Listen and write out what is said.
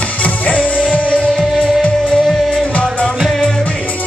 Hey, Mother Mary.